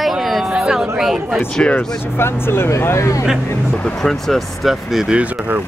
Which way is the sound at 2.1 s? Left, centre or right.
Left.